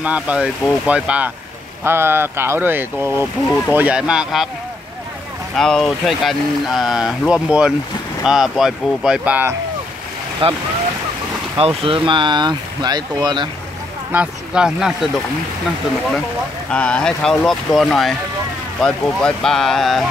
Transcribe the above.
มาปล่อยปูปล่อยปลา ปลาเก๋าด้วยตัวปูตัวใหญ่มากครับ เราช่วยกัน ร่วมบน ปล่อยปูปล่อยปลา ครับ เขาซื้อมาหลายตัวนะ น่าสนุกน่าสนุกนะ ให้เขารวบตัวหน่อย ปล่อยปูปล่อยปลา